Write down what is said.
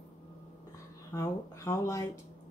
Howlite.